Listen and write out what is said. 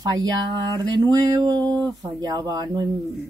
Fallar de nuevo, fallaba, no.